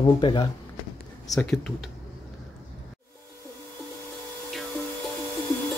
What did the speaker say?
Vamos pegar isso aqui tudo.